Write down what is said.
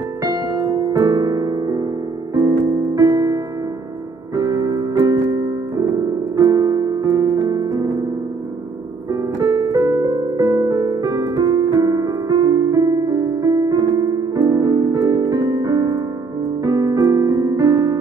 (no speech)